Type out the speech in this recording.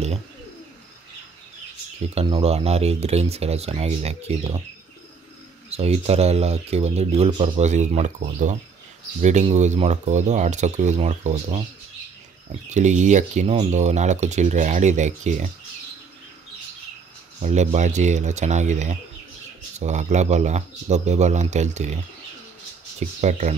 ಅಕ್ಕಿ ಕಣ್ಣು ಅನಾರಿ ಗ್ರೈನ್ಸ್ ಎಲ್ಲ ಚೆನ್ನಾಗಿದೆ ಅಕ್ಕಿದು. ಸೊ ಈ ಥರ ಎಲ್ಲ ಅಕ್ಕಿ ಬಂದು dual purpose use ಮಾಡ್ಕೋಬೋದು, ಬ್ರೀಡಿಂಗು ಯೂಸ್ ಮಾಡ್ಕೋಬೋದು, ಆಡ್ಸೋಕ್ಕೂ ಯೂಸ್ ಮಾಡ್ಕೋಬೋದು. ಆ್ಯಕ್ಚುಲಿ ಈ ಅಕ್ಕಿನೂ ಒಂದು 4 ಚಿಲ್ಲರೆ ಆಡಿದೆ ಅಕ್ಕಿ. ಒಳ್ಳೆ ಬಾಜಿ ಎಲ್ಲ ಚೆನ್ನಾಗಿದೆ. ಸೊ ಅಗಲ ಬಲ, ದೊಬ್ಬೆ ಬಲ ಅಂತ ಹೇಳ್ತೀವಿ, ಚಿಕ್ಕ ಪ್ಯಾಟ್ರನ್.